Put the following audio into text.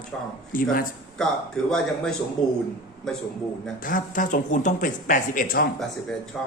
ช่อง 25 ก็ถือว่ายังไม่สมบูรณ์ไม่สมบูรณ์นะ ถ้าสมควรต้องเป็น81 ช่อง 81 ช่อง